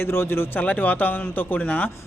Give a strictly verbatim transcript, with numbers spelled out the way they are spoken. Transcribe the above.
ఐదు రోజులు చల్లటి వాతావరణంతో కూడిన.